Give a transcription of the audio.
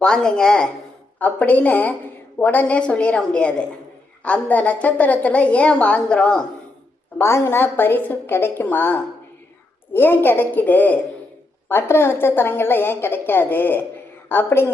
வாங்குங்க அப்படின்னு உடனே சொல்லிட முடியாது. அந்த நட்சத்திரத்தில் ஏன் வாங்குகிறோம், வாங்கினா பரிசு கிடைக்குமா, ஏன் கிடைக்குது, மற்ற நட்சத்திரங்களில் ஏன் கிடைக்காது? அப்படிங்கிற.